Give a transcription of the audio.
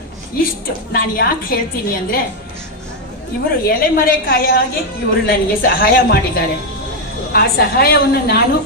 ಇಷ್ಟು ನಾನು ಯಾಕೆ ಹೇಳ್ತೀನಿ ಅಂದರೆ, ಇವರು ಎಲೆಮರೆಕಾಯಾಗಿ ಇವರು ನನಗೆ ಸಹಾಯ ಮಾಡಿದ್ದಾರೆ. ಆ ಸಹಾಯವನ್ನು ನಾನು.